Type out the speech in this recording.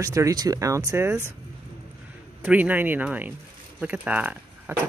32 ounces, $3.99. Look at that. That's a